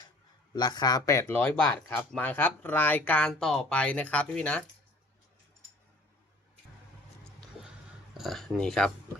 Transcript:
ราคา 800 บาทครับมาครับ รายการต่อไปนะครับพี่ๆนะ นี่ครับ